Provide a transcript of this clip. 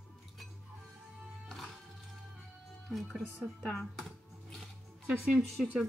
Красота. Совсем чуть-чуть.